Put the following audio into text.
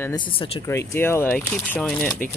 And this is such a great deal that I keep showing it because